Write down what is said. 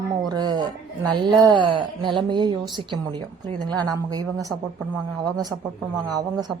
நம்ம ஒரு நல்ல நிலைமையை யோசிக்க முடியும். புரியுதுங்களா? நமக்கு இவங்க சப்போர்ட் பண்ணுவாங்க, அவங்க சப்போர்ட் பண்ணுவாங்க, அவங்க சப்போர்ட்.